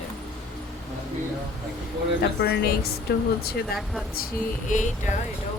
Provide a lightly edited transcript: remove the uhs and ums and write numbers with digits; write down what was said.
তারপরে নেক্সট হচ্ছে দেখাচ্ছি এইটা, এটাও।